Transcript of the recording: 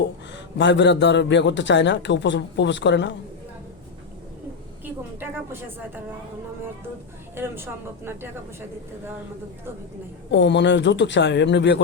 ভাই বেরাদার বিয়ে করতে চায় না, কেউ প্রপোজ করে না? কি কম, টাকা পয়সা চায় তারা, নামে আর দুধ এরকম সম্ভব না, টাকা পয়সা দিতে দেওয়ার মতন তৌফিক নাই। ও মানে যৌতুক চায়, এমনি বিয়ে।